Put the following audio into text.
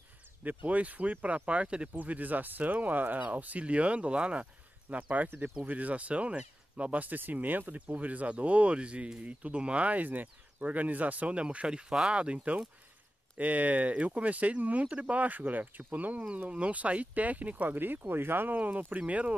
Depois fui para a parte de pulverização, auxiliando lá na parte de pulverização, né? No abastecimento de pulverizadores e tudo mais, né? Organização de almoxarifado. Então, eu comecei muito de baixo, galera. Tipo, não saí técnico agrícola e já no primeiro